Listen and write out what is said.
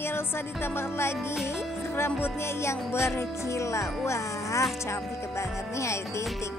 Pemirsa, ditambah lagi rambutnya yang berkilau. Wah, cantik banget nih Ayu Ting Ting.